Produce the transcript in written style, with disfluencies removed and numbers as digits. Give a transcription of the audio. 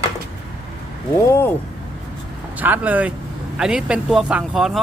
โอ้ ชัดเลย อันนี้เป็นตัวฝั่งคอท่อ